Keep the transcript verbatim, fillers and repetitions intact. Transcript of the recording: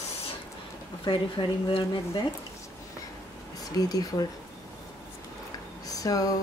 A very very well made bag. It's beautiful. So.